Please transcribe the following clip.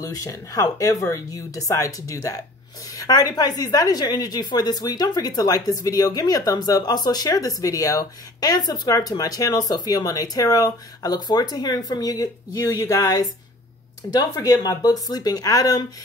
However you decide to do that. Alrighty, Pisces, that is your energy for this week. Don't forget to like this video. Give me a thumbs up. Also, share this video and subscribe to my channel, Sophia Monae Tarot. I look forward to hearing from you guys. Don't forget my book, Sleeping Adam,